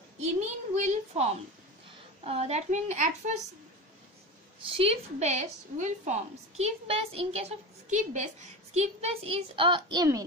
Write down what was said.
Imine will form. That means at first Schiff base will form. Schiff base, in case of Schiff base is a imine.